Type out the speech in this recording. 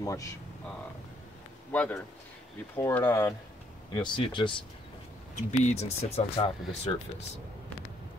Much weather. You pour it on, and you'll see it just beads and sits on top of the surface.